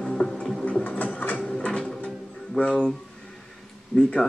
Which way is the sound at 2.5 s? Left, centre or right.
Left.